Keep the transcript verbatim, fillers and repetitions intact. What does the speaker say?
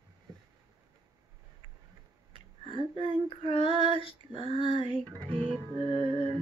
I've been crushed like paper.